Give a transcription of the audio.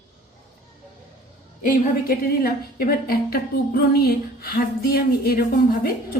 এইভাবে কেটে নিলাম। এবার একটা টুকরো নিয়ে হাত দিয়ে আমি এরকমভাবে।